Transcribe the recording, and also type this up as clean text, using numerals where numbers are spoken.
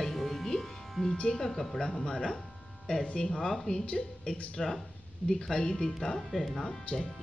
होएगी, नीचे का कपड़ा हमारा ऐसे half inch extra दिखाई देता रहना चाहिए।